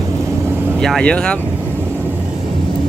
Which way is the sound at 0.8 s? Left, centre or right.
Centre.